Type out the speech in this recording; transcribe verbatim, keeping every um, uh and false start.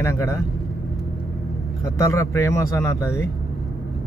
అక్కడ కత్తలరా ఫేమస్ అన్నట్లు అది.